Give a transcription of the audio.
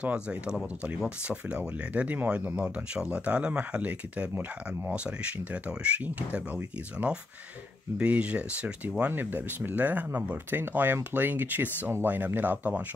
أعزائي طلبة وطالبات الصف الأول الإعدادي، موعدنا النهاردة إن شاء الله تعالى مع حل كتاب ملحق المعاصر 2023، كتاب A Week is Enough، page 31. نبدأ بسم الله. Number 10، I am playing chess online. بنلعب طبعا.